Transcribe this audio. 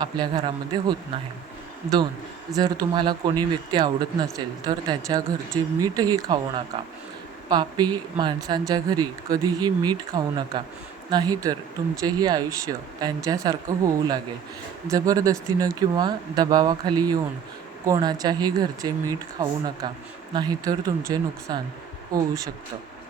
आपल्या घरामध्ये होत नाही. 2. जर तुम्हाला कोणी व्यक्ती आवडत नसेल तर त्याच्या घरचे मीठही खाऊ नका. पापी माणसांच्या घरी कधीही मीठ खाऊ नका, नाहीतर तुमचेही आयुष्य त्यांच्यासारखं होऊ लागेल. जबरदस्तीनं किंवा दबावाखाली येऊन कोणाच्याही घरचे मीठ खाऊ नका, नाहीतर तुमचे नुकसान होऊ शकतं.